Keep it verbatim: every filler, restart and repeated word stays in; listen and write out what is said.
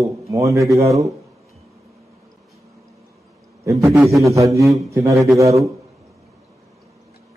మోహన్ రెడ్డి గారు, ఎంపీటీసీలు సంజీవ్ చిన్నారెడ్డి గారు.